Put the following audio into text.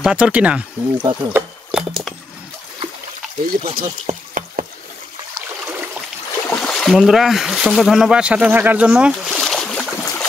পাথর কিনা? পাথর, এই যে পাথর। বন্ধুরা অসংখ্য ধন্যবাদ সাথে থাকার জন্য।